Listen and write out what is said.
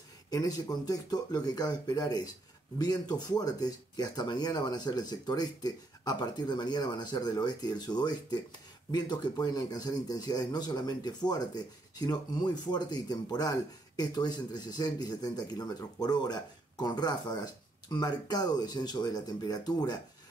En ese contexto, lo que cabe esperar es vientos fuertes, que hasta mañana van a ser del sector este, a partir de mañana van a ser del oeste y del sudoeste, vientos que pueden alcanzar intensidades no solamente fuertes, sino muy fuerte y temporal, esto es entre 60 y 70 kilómetros por hora, con ráfagas, marcado descenso de la temperatura.